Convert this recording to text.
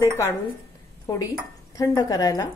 काढून थोडी थंड करायला.